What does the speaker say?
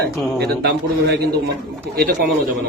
এটার দাম পড়বে ভাই কিন্তু এটা কমানো যাবে না।